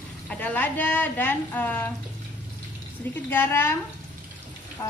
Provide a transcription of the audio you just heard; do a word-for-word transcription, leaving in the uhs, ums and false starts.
Ada lada dan uh, sedikit garam.